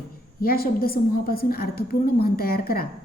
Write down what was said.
या शब्दसमूहापासून अर्थपूर्ण म्हण तयार करा.